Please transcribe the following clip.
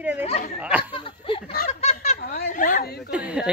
Ay, sí.